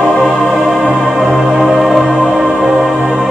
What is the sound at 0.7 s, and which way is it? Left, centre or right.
Music, centre.